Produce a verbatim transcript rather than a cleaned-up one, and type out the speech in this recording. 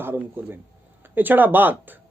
ধারণ করবেন। এছাড়া বাত।